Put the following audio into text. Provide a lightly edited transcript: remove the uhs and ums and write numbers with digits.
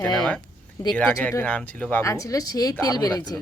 হ্যাঁ, এর আগে একদিন আনছিল বাবু, আনছিল, সেই তেল বেরিয়েছিল।